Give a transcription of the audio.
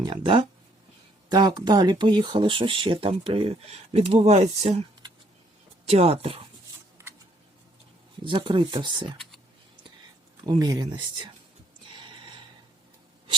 Да? Так, далі поїхали. Що ще там відбувається? Театр. Закрито все. Умеренность.